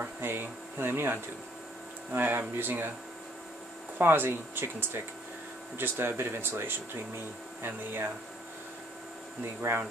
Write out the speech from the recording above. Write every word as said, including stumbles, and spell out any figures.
A helium neon tube. I'm using a quasi chicken stick, just a bit of insulation between me and the, uh, the ground.